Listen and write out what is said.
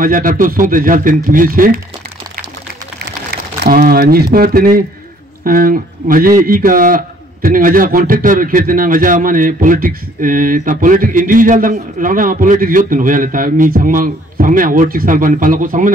ང་ཞ་གྲབས་ཏོ་སོང་སྟེ་མཇལ་ཏེ་ཐུགས་རྗེ་ཆེ། གཉིས་པ་ཏེ་ནེ་ང་ཞའི་ཨི་ཀ་ཏེ་ནེ་ང་ཞ་ཀོན་ཊེག་ཊར་ཁྱེར་ཏེ་ན་ང་ཞ་མ་ནེ་པོ་ལི་ཊིགས་ད་པོ་ལི་ཊིགས་ཨིན་ཌི་བི་ཇུ་ཨལ་དང་རང་རང་པོ་ལི་ཊིགས་ཡོད་དེ་ནོག་ཡ་ལེ། ད་མི་ཚང་མ་ཚང་མས་ཝོཊ་ཅིག་སལ་པ་ནི་པ་ལ་ཀོ་ཚང་མ།